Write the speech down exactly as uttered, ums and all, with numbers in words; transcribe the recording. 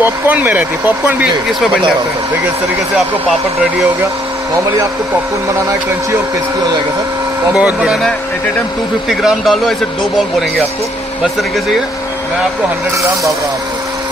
Popcorn में रहती है, पॉपकॉर्न भी इसमें बन जाता है। देखिए इस तरीके से आपको पापड़ रेडी हो गया। नॉर्मली आपको पॉपकॉर्न बनाना है, क्रंची और क्रिस्पी हो जाएगा सर। पॉपकॉर्न बनाना है at a time two fifty gram डालो, ऐसे दो बॉल बनेंगे आपको। बस तरीके से ये मैं आपको हंड्रेड ग्राम डाल रहा हूँ आपको।